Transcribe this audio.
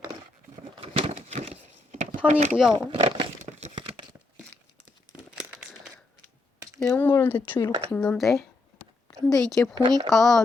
판이고요. 내용물은 대충 이렇게 있는데, 근데 이게 보니까